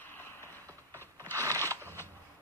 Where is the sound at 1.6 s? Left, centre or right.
Left.